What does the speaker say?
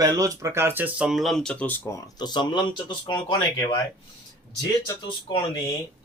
પહેલો જ પ્રકાર છે સમલંબ ચતુષ્કોણ. તો સમલંબ ચતુષ્કોણ કોને કહેવાય? જે ચતુષ્કોણની